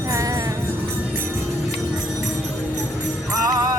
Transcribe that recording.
হ্যাঁ।